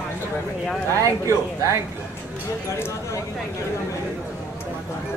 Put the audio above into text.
Thank you, thank you.